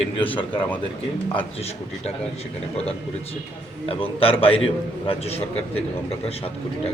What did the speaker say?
কেন্দ্রীয় সরকার আমাদেরকে 38 কোটি টাকা সেখানে প্রদান করেছে এবং তার বাইরেও রাজ্য সরকার থেকে আমরা প্রায় 7 কোটি টাকা।